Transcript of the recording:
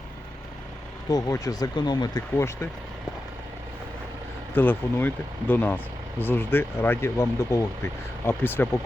Хто хоче зекономити кошти, телефонуйте до нас. Завжди раді вам допомогти. А після